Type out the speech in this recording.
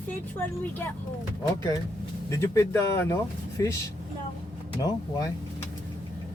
Fish when we get home. Okay. Did you feed the ano, fish? No. No? Why?